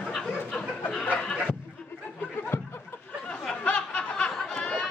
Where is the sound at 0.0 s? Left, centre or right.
Centre.